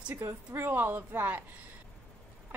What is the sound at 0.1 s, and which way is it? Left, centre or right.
Speech, right.